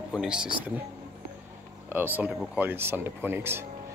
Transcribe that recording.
Hydroponic system. Some people call it sandponics.